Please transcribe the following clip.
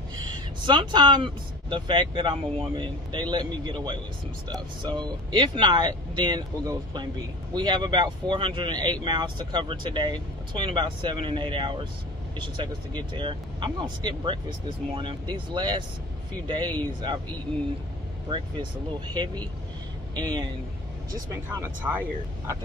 Sometimes the fact that I'm a woman, they let me get away with some stuff. So if not, then we'll go with plan B. We have about 408 miles to cover today, between about 7 and 8 hours it should take us to get there. I'm gonna skip breakfast this morning. These last few days, I've eaten breakfast a little heavy and just been kind of tired. I think.